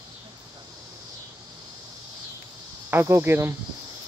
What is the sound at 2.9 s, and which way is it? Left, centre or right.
Speech, right.